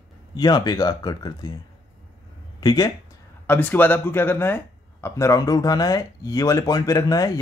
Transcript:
यहाँ पे एक आर्क कट करते हैं, ठीक है। अब इसके बाद आपको क्या करना है, अपना राउंडर उठाना है, ये वाले पॉइंट पे रखना है।